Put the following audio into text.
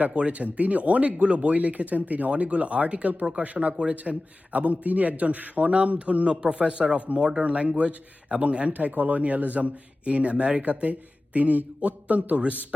করেছেন। তিনি অনেকগুলো বই লিখেছেন, তিনি অনেকগুলো আর্টিকেল প্রকাশনা করেছেন এবং তিনি একজন স্বনামধন্য professor of modern language এবং anti colonialism in আমেরিকাতে। তিনি অত্যন্ত।